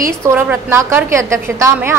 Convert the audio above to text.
सौरभ रत्नाकर की अध्यक्षता में।